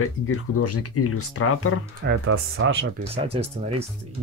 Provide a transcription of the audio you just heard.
Игорь художник и иллюстратор. Это Саша, писатель, сценарист.